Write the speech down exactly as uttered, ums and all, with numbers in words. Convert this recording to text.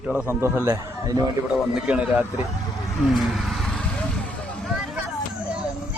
കുട്ടികളെ സന്തോഷമല്ലേ, അതിന് വേണ്ടി ഇവിടെ വന്നിരിക്കുകയാണ് രാത്രി. ഉം.